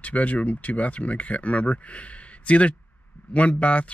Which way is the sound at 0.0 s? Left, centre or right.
Left.